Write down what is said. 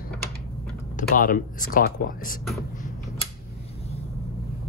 The bottom is clockwise.